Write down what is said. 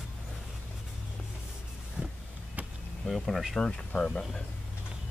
We open our storage compartment.